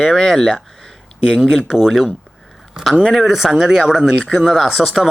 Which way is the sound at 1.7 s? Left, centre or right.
Centre.